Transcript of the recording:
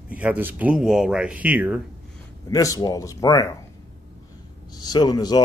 You have this blue wall right here, and this wall is brown. Ceiling is all.